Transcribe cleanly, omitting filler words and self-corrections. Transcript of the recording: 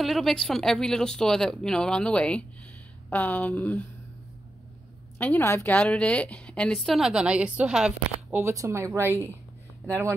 A little mix from every little store that, you know, around the way. And, you know, I've gathered it, and it's still not done. I still have over to my right, and I don't want